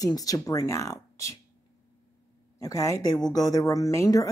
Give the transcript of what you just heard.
Seems to bring out. Okay, they will go the remainder